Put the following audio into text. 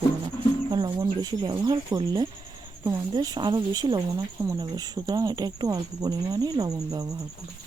করো না, কারণ লবণ বেশি ব্যবহার করলে তোমাদের আরও বেশি লবণাক্ত মনে হবে। সুতরাং এটা একটু অল্প পরিমাণেই লবণ ব্যবহার করো।